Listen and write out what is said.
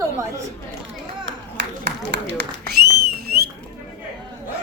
So much.